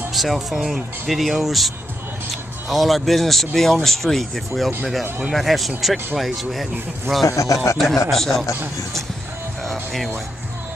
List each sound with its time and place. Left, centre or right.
0.1 s speech: centre
2.7 s speech: centre
7.2 s a man's voice: left
7.7 s speech: centre